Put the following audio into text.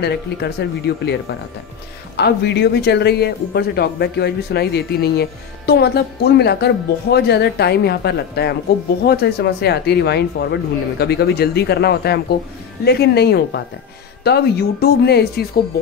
Directly cursor video player पर आता है। अब वीडियो भी चल रही है, ऊपर से टॉकबैक की आवाज़ भी सुनाई देती नहीं है, तो मतलब कुल मिलाकर बहुत ज़्यादा टाइम यहाँ पर लगता है हमको, बहुत सारी समस्या आती है रिवाइंड फॉरवर्ड ढूंढने में। कभी कभी जल्दी करना होता है हमको लेकिन नहीं हो पाता है। तो अब यूट्यूब ने इस चीज़ को